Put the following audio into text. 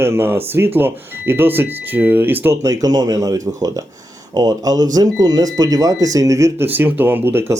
На світло, і досить істотна економія навіть виходить. От. Але взимку не сподівайтеся і не вірте всім, хто вам буде казати.